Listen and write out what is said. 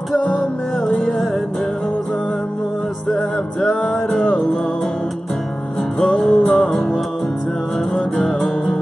A million hills, I must have died alone a long, long time ago.